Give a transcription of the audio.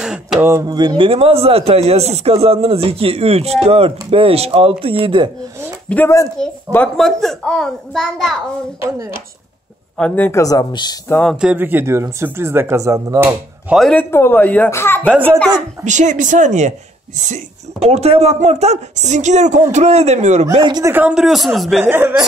Tamam, bu benim. Benim az zaten ya. Siz kazandınız. 2, 3, 4, 5, 6, 7. Bir de ben bakmakta... 10. Ben de 10. 13. Annen kazanmış. Tamam, tebrik ediyorum. Sürpriz de kazandın, al. Hayret bir olay ya. Ben zaten bir saniye. Ortaya bakmaktan sizinkileri kontrol edemiyorum. Belki de kandırıyorsunuz beni.